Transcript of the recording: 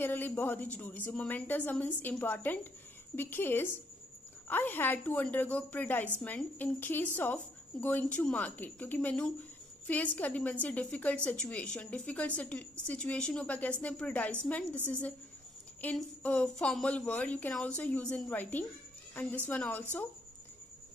میرے لئی بہت ہی ضروری سی۔ Momentous means important, because I had to undergo predicament in case of going to market, کیونکہ مینوں فیس کرنی پیندی سی difficult situation. Difficult situation نوں آپاں کہہ سکدے ہاں predicament۔ This is in formal word, you can also use in writing, and this one also.